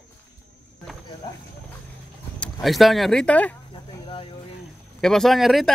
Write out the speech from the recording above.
Ahí está doña Rita, ¿eh? ¿Qué pasó, doña Rita?